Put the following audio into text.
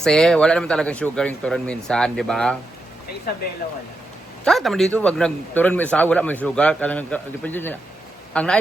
Kasi wala naman talagang sugar yung turon minsan, di ba? Kay Isabela wala. Kahit naman dito, wag nagturon mo isa, wala may sugar. Kailangan, depende niya. Ang naay.